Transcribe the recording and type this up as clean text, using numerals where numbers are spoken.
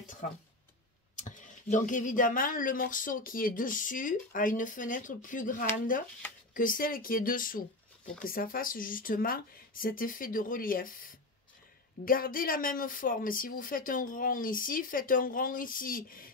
Donc évidemment, le morceau qui est dessus a une fenêtre plus grande que celle qui est dessous, pour que ça fasse justement cet effet de relief. Gardez la même forme. Si vous faites un rond ici, faites un rond ici.